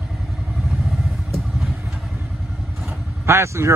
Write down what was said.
Passenger.